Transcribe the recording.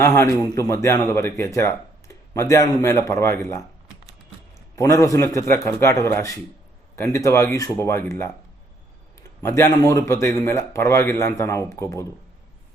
ಹಾನಿ ಉಂಟು. ಮಧ್ಯಾಹ್ನದವರೆಗೆ ಎಚ್ಚರ. ಮಧ್ಯಾಹ್ನದ ಮೇಲೆ ಪರವಾಗಿಲ್ಲ. ಪುನರ್ವಸು ನಕ್ಷತ್ರ, ಕರ್ಕಾಟಕ ರಾಶಿ, ಖಂಡಿತವಾಗಿ ಶುಭವಾಗಿಲ್ಲ. ಮಧ್ಯಾಹ್ನ 3:25 ಮೇಲೆ ಪರವಾಗಿಲ್ಲ ಅಂತ ನಾವು ಒಪ್ಕೋಬೋದು.